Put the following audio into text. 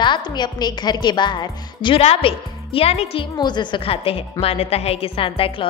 रात में अपने घर के बाहर जुराबे यानी कि मोजे सुखाते हैं। मान्यता है कि सांता क्लॉज।